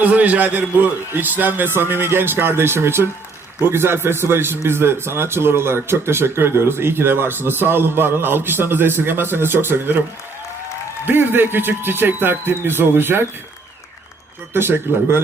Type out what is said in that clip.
Rica ederim bu içten ve samimi genç kardeşim için. Bu güzel festival için biz de sanatçılar olarak çok teşekkür ediyoruz. İyi ki de varsınız. Sağ olun, var olun. Alkışlarınızı esirgemezseniz çok sevinirim. Bir de küçük çiçek takdimimiz olacak. Çok teşekkürler. Böyle.